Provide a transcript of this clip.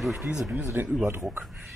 Durch diese Düse den Überdruck.